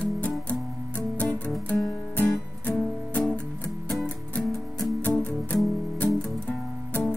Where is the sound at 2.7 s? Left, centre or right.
Centre.